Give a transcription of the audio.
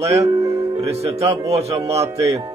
Пресвята Божа Мати.